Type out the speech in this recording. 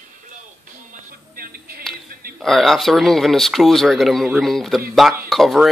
Alright, after removing the screws, we're going to remove the back covering.